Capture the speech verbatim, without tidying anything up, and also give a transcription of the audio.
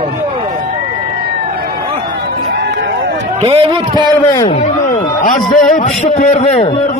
Довуд палвон аз деҳаи Пушти Қӯрғон.